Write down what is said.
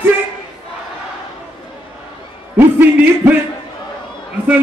Usinipe. Asante.